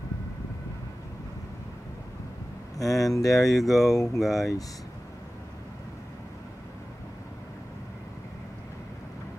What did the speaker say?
And there you go, guys.